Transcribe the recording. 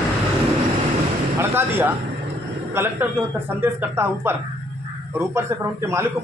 भड़का दिया। कलेक्टर जो है फिर संदेश करता है ऊपर, और ऊपर से फिर उनके मालिक को।